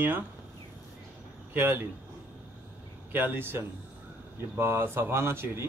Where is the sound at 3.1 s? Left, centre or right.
Right.